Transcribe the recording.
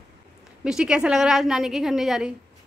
मिष्टी कैसा लग रहा है आज नानी के घर नहीं जा रही?